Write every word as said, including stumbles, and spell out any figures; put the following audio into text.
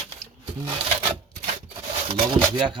লবণ ধুয়া।